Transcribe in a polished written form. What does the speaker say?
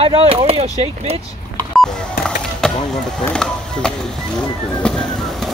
$5 Oreo shake, bitch. Want the cream? It's really pretty good.